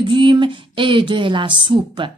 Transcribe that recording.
Légumes et de la soupe.